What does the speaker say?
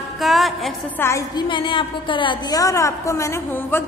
आपका एक्सरसाइज भी मैंने आपको करा दिया और आपको मैंने होमवर्क।